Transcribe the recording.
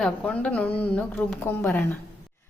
ಹಾಕ್ಕೊಂಡು ನುಣ್ಣಗೆ ರುಬ್ಕೊಂಬರೋಣ.